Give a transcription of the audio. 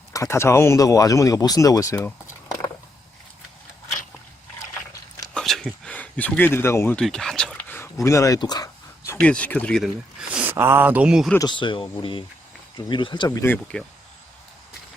다 잡아먹는다고 아주머니가 못 쓴다고 했어요. 갑자기 소개해드리다가 오늘 또 이렇게 한참 우리나라에 또 소개시켜드리게 됐네. 아, 너무 흐려졌어요, 물이. 좀 위로 살짝 이동해 볼게요.